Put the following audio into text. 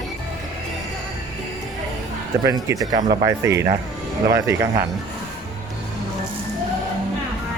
จะเป็นกิจกรรมระบายสีนะ ระบายสีกังหัน